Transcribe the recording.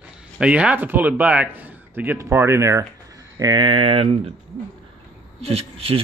Now you have to pull it back to get the part in there, and she's